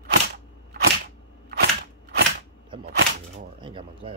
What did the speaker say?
That motherfucker hit hard. I ain't got my glasses.